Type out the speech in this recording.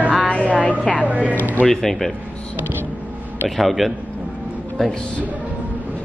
Aye, aye, Captain. What do you think, babe? Like, how good? Thanks.